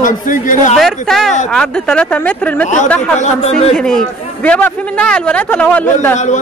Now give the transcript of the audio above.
50 جنيه. كوفرتا عرض 3 متر، المتر بتاعها ب 50 جنيه. بيبقى في منها الوانات ولا هو اللون ده؟